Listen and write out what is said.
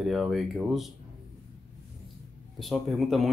Material aí que eu uso. O pessoal pergunta muito.